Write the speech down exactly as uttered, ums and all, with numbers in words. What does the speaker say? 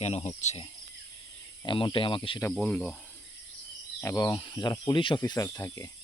কেন হচ্ছে, এমনটাই আমাকে সেটা বলল। এবং যারা পুলিশ অফিসার থাকে।